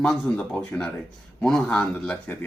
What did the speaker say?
मान्सूनचा पाऊस येणार आहे, म्हणून हा अंदाज लक्षात घ्या.